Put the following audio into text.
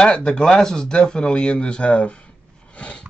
The glass is definitely in this half.